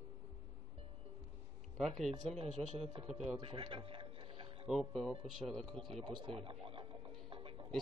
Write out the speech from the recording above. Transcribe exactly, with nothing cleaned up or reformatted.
Pare che gli zombie hanno smesso di attaccare l'altra fontana. Loro però passare dal cortile posteriore.